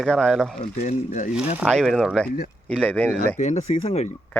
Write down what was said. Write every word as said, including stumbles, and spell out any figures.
ആയാലോ? തേൻ ഇതിനകത്ത് ആയി വരുന്നുള്ളേ. ഇല്ല. ഇല്ല, തേനില്ലേ? തേൻ്റെ സീസൺ കഴിഞ്ഞു.